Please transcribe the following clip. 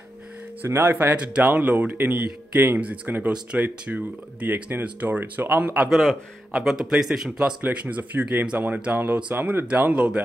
So now if I had to download any games, it's going to go straight to the extended storage. So I've got the PlayStation Plus collection. There's a few games I want to download, so I'm going to download that.